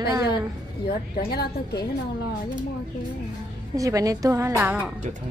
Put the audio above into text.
Bây giờ cho nhá là tôi kể nó lo nhưng mua cái gì bạn này tôi hay là.